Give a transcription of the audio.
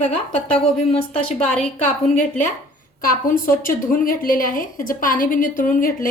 बघा, पत्ताकोबी मस्त अशी बारीक कापून घेतल्या, कापून स्वच्छ धुवून घेतलेले आहे. ह्याचं पाणी बी नितळून घेतले.